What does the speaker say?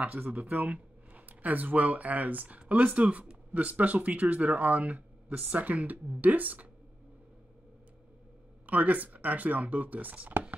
Synopsis of the film, as well as a list of the special features that are on the second disc, or I guess actually on both discs.